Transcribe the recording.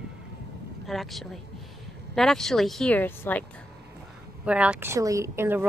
Not actually here. It's like we're actually in the